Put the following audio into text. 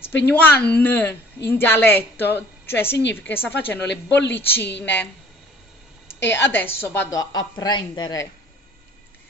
Spignuan in dialetto, cioè significa che sta facendo le bollicine. E adesso vado a prendere.